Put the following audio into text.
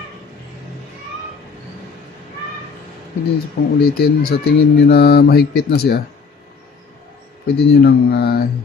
Pwede nyo pong ulitin. Sa tingin nyo na mahigpit na siya, pwede nyo nang